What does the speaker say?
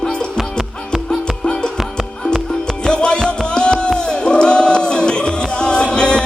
ยกไว้ยกไว้